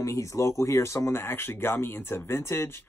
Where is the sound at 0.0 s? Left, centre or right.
Left.